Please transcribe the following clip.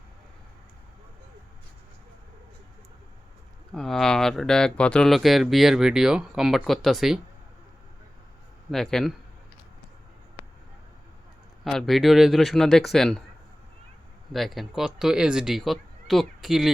আর এটা এক ভদ্রলোকের বিয়ের ভিডিও কনভার্ট করতেছি, দেখেন। আর ভিডিও রেজুলেশনটা দেখছেন, দেখেন কত এইচডি, কত ক্লিয়ার।